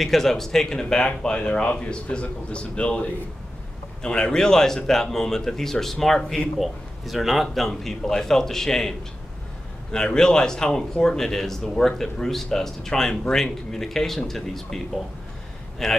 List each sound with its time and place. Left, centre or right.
0.0 s speech: centre
15.8 s speech: centre